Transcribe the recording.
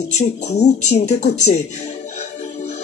নিশ্চয়ই খুব চিন্তা করছে।